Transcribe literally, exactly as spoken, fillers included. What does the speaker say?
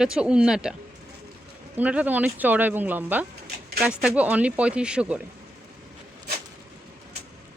হচ্ছে উন্নাটা, উন্নাটা তো অনেক চড়া এবং লম্বা। প্রাইস থাকবে অনলি পঁয়ত্রিশশো করে।